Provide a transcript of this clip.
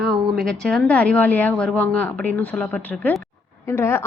அவங்க மிகச்சிறந்த அறிவாளியாக வருவாங்க அப்படின்னு சொல்லப்பட்டிருக்கு. என்ற.